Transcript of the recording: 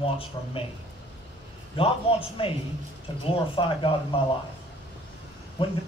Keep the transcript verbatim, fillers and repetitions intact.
Wants from me. God wants me to glorify God in my life. When